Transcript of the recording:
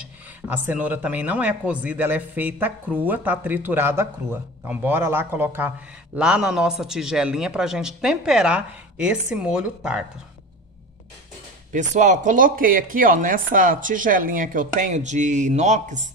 A cenoura também não é cozida, ela é feita crua, tá? Triturada crua. Então, bora lá colocar lá na nossa tigelinha pra gente temperar esse molho tártaro. Pessoal, coloquei aqui, ó, nessa tigelinha que eu tenho de inox.